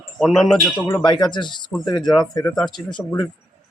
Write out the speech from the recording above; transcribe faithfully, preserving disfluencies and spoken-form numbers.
অন্যান্য যতগুলো বাইক আছে, স্কুল থেকে যারা ফেরত আসছিল, সবগুলো।